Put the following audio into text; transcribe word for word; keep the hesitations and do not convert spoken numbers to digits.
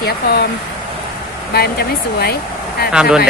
สียฟอร์ม ใบมันจะไม่สวย ห้ามโดน